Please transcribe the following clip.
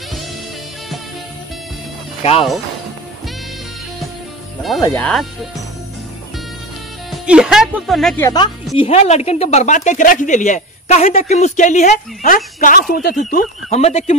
का हो, बड़ा मजाक। यह कुल तो नहीं किया था, यह लड़कन के बर्बाद करके रख देली है। काहे देख के मुस्केली है? हाँ? का सोचत है तू? हमें देख के?